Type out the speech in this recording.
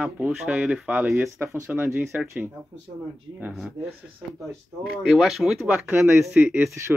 Puxa, ele fala. E esse tá funcionandinho certinho. Tá funcionandinho. Esse daí é a sessão Toy Story. Eu acho muito bacana esse.